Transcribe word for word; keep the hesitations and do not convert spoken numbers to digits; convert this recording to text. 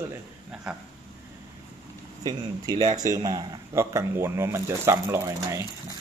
เลยนะครับ ซึ่งทีแรกซื้อมาก็กังวลว่ามันจะซ้ำรอยไหม